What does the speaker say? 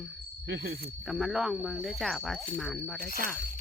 ก็มาลองเบิ่งเด้อจ้าว่าสิหมานบ่เด้อจ้า